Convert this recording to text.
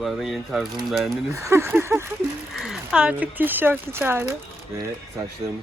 Bu arada yeni tarzımı beğendiniz. Artık tişörtü Çağrı. Ve saçlarımı.